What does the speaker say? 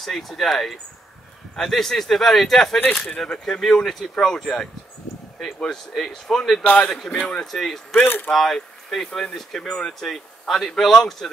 See today, and this is the very definition of a community project. It's funded by the community, it's built by people in this community, and it belongs to